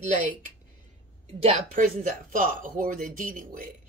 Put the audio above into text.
Like, that person's at fault, whoever they're dealing with.